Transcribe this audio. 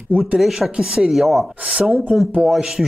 O trecho aqui seria, ó, são compostos